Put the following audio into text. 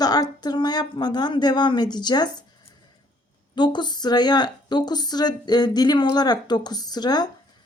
Arttırma yapmadan devam edeceğiz. 9 sıraya 9 sıra dilim olarak 9 sıra.